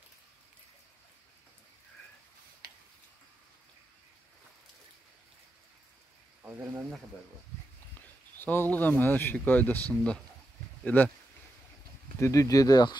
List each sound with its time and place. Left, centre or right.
6.5 s speech: right
8.4 s speech: left
12.2 s speech: left